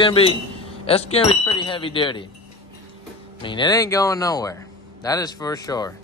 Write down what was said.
It's gonna be pretty heavy duty. I mean, it ain't going nowhere. That is for sure.